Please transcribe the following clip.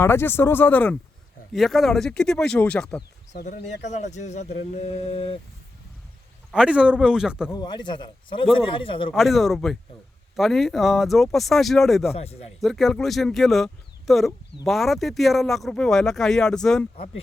झाडाचे सर्वसाधारण एका झाडाचे किती पैसे होऊ शकतात? साधारण एका झाडाचे साधारण 2,500 रुपये होऊ शकतात. हो, 2,500 सरासरी. 2,500 रुपये. 2,500 रुपये. हो. आणि जवळपास 600 झाड येतात. 600 झाडे. जर कॅल्क्युलेशन केलं तर 12 ते 13 लाख रुपये व्हायला काही अडचण.